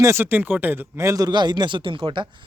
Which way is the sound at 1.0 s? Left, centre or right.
Right.